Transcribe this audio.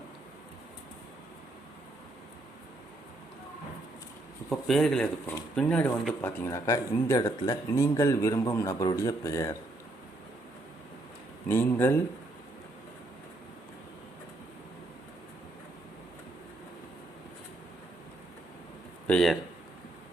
இப்போ பெயர்கள் எழுத போகிறோம். பின்னாடி வந்து பார்த்தீங்கன்னாக்கா இந்த இடத்துல நீங்கள் விரும்பும் நபருடைய பெயர், நீங்கள் பெயர்.